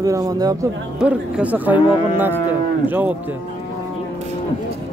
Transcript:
Beraman deyapti. Bir kasa qaymog'i naqd deyapti. Javob deyapti.